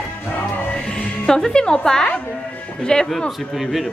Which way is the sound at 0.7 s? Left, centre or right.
Centre.